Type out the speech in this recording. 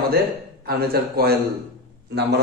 আমাদের armature coil number.